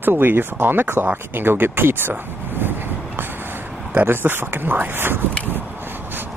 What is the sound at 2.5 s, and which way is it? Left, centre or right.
Vehicle, right.